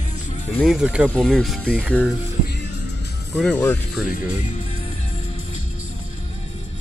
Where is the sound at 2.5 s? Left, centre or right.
Left.